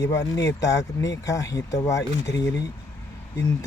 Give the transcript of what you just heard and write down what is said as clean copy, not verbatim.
Nettāni gahetvā,